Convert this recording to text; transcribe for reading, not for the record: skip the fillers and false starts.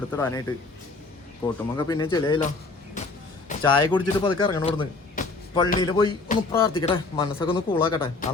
എടുത്തിടാനായിട്ട്. കോട്ടുമൊക്കെ പിന്നെ ചെളിയായില്ലോ. ചായ കുടിച്ചിട്ട് പതുക്കെ ഇറങ്ങണം ഇവിടുന്ന്. പള്ളിയിൽ പോയി ഒന്ന് പ്രാർത്ഥിക്കട്ടെ, മനസ്സൊക്കെ ഒന്ന് കൂളാക്കട്ടെ.